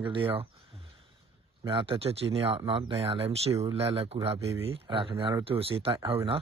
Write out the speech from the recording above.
ကလေးရော များ တပ်ကြပ်ကြီးနှစ်ယောက်နော်၊ ဒဏ်ရာလည်းမရှိဘူး၊ လက်လည်းကုထားပေးပြီ။ အဲ့ဒါ ခင်ဗျားတို့ သူ့ကိုဆေးတိုက် ဟုတ်ပြီနော်။